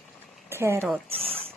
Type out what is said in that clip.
Carrots.